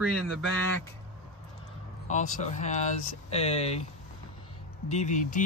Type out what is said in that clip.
In the back also has a DVD.